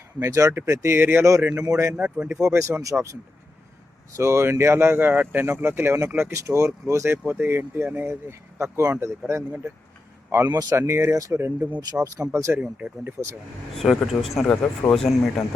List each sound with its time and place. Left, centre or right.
0.2 s speech: right
1.6 s speech: right
2.0 s speech: centre
2.4 s speech: right
4.2 s speech: right
6.3 s speech: right
10.5 s speech: right
10.8 s speech: right
11.1 s speech: right
11.3 s speech: right
11.8 s speech: right
12.5 s speech: centre
13.2 s speech: right
13.7 s speech: centre